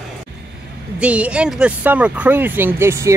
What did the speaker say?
The Endless Summer Cruising this year.